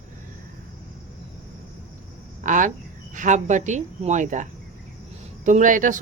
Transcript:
আর half বাটি ময়দা। তোমরা এটা